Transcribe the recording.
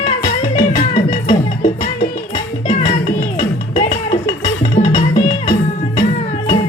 சொல்லி மாது வயது 12ஆகி பெண்ணரசி புஷ்பவதி ஆனாளே.